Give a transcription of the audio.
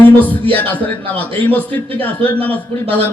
মসজিদে এক আসরের নামাজ, এই মসজিদ থেকে আসরের নামাজ পড়ি বাজার।